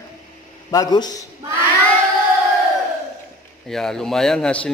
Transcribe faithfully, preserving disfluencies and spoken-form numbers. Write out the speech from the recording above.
Bagus? Bagus. Ya, lumayan hasil.